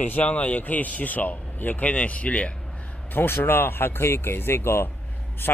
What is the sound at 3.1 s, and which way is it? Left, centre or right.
Speech, left.